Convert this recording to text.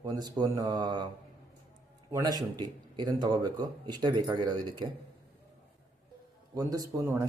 1 spoon ಒಣ ಶುಂಠಿ, ಇದನ್ನು ತಗೋಬೇಕು. ಇಷ್ಟೇ ಬೇಕಾಗಿರೋದು ಇದಕ್ಕೆ. 1 ಸ್ಪೂನ್ ಒಣ.